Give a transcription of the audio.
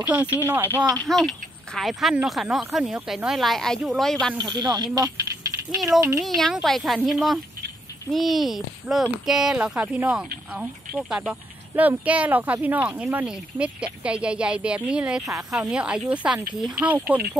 เครื่องสีน้อย เพราะเฮาขายพันธุ์เนาะค่ะเนาะ ข้าวเหนียวไก่น้อยลายอายุ 100 วันค่ะพี่น้อง เห็นบ่ มีลมมีหยังไปค่ะ เห็นบ่ นี่เริ่มแก่แล้วค่ะพี่น้อง เอาโฟกัสบ่ เริ่มแก่แล้วค่ะพี่น้อง เห็นบ่นี่ เม็ดใจใหญ่ๆ แบบนี้เลยค่ะ ข้าวเหนียวอายุสั้นที่เฮาค้นพ